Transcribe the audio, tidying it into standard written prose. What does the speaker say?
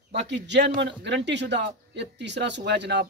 باقی genuine guarantee شدہ، یہ تیسرا سوا ہے جناب۔